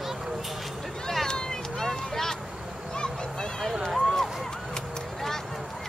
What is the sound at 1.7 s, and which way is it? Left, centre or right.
Vehicle, centre.